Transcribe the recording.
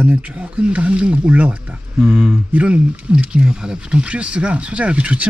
조금 더 한 등급 올라왔다. 이런 느낌을 받아요. 보통 프리우스가 소재가 이렇게 좋지.